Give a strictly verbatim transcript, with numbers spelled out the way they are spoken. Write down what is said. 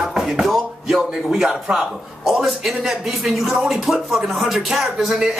Knock on your door, yo, nigga, we got a problem. All this internet beefing, you can only put fucking a hundred characters in there.